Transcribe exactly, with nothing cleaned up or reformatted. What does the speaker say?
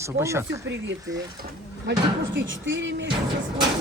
Полностью привитые. Мальтипушке четыре месяца.